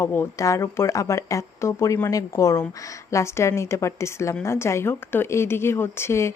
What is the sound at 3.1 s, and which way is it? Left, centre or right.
Speech, left.